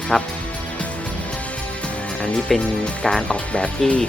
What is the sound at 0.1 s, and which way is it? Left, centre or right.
Speech, centre.